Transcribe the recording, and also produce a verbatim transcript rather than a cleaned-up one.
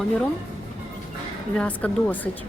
Коміром. В'язка досить.